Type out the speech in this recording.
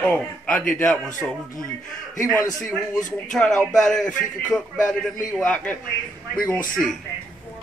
Oh, I did that one. So he wanted to see who was going to turn out better, if he could cook better than me or I could. We going to see.